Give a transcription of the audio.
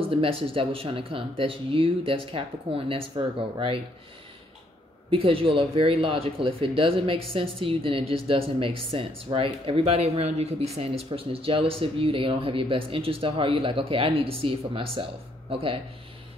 The message that was trying to come. That's you, that's Capricorn, that's Virgo, right? Because you all are very logical. If it doesn't make sense to you, then it just doesn't make sense, right? Everybody around you could be saying this person is jealous of you. They don't have your best interest at heart. You're like, okay, I need to see it for myself, okay?